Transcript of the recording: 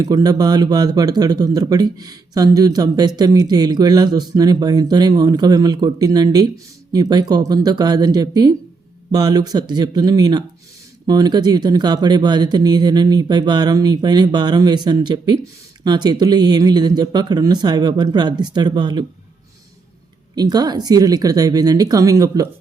వినకుండా బాలు బాధపడతాడు. తొందరపడి సంజు చంపేస్తే మీరు జైలుకి వెళ్ళాల్సి వస్తుందని భయంతోనే మౌనిక మిమ్మల్ని కొట్టిందండి, మీపై కోపంతో కాదని చెప్పి బాలుకు సత్య చెప్తుంది మీనా. మౌనిక జీవితాన్ని కాపాడే బాధ్యత నీదేనా, నీపైనే భారం వేశానని చెప్పి నా చేతుల్లో ఏమీ లేదని చెప్పి అక్కడ ఉన్న సాయిబాబాని ప్రార్థిస్తాడు బాలు. ఇంకా సీరియల్ ఇక్కడ అయిపోయిందండి. కమింగ్ అప్లో.